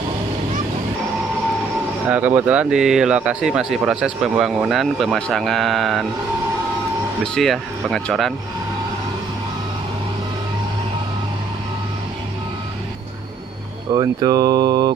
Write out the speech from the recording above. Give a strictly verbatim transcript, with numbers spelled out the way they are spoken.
Kebetulan di lokasi masih proses pembangunan pemasangan besi ya, pengecoran. Untuk